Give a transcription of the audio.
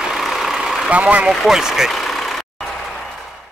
По-моему, польской.